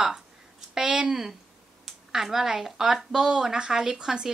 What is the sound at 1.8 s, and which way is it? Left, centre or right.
A woman's voice, centre.